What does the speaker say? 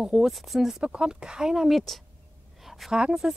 Büro sitzen, das bekommt keiner mit. Fragen Sie